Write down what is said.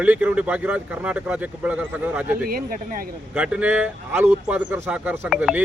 ಹಳ್ಳಿ ಕಿರುಂಡಿ ಭಾಗ್ಯರಾಜ್, ಕರ್ನಾಟಕ ರಾಜ್ಯ ಕಬ್ಬು ಬೆಳೆಗಾರ ಸಂಘದ ರಾಜ್ಯಾಧ್ಯಕ್ಷ. ಏನು ಘಟನೆ ಆಗಿರೋದು? ಘಟನೆ ಹಾಲು ಉತ್ಪಾದಕರ ಸಹಕಾರ ಸಂಘದಲ್ಲಿ.